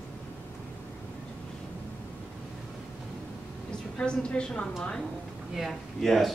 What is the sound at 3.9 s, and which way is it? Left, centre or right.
Speech, centre.